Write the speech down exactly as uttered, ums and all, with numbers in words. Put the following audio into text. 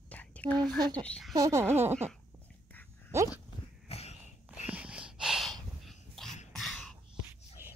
잔디깡 아저씨.